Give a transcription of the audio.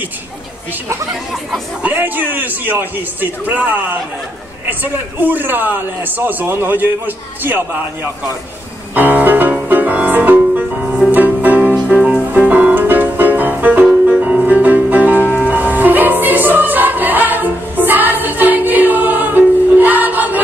Legyőzi a hisztit, pláne. Egyszerűen urrá lesz azon, hogy ő most kiabálni akar. Hiszti sosem lehet, 150 kiló, lábamra.